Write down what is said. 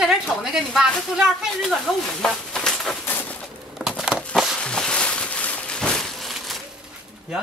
在这瞅呢，跟你爸这塑料太热了，都捂去。呀。